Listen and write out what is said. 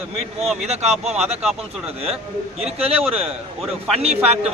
மீட்போம், இதை காப்போம், அதை காப்போம்னு சொல்றது இருக்கிறதுலே ஒரு ஃபன்னி ஃபேக்ட்.